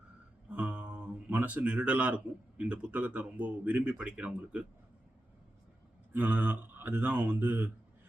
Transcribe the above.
மனசு நெருடலாக இருக்கும் இந்த புத்தகத்தை ரொம்ப விரும்பி படிக்கிறவங்களுக்கு. அதுதான் வந்து.